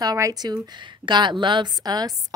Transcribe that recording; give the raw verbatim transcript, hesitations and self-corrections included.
all right too. God loves us.